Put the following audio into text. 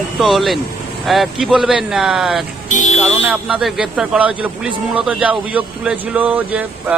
মুক্ত হলেন, কি বলবেন, কি কারণে আপনাদের গ্রেপ্তার করা হয়েছিল? পুলিশ মূলত যা অভিযোগ তুলেছিল যে